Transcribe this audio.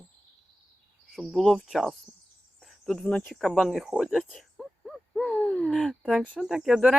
Щоб було вчасно. Тут вночі кабани ходять. Так що таке, до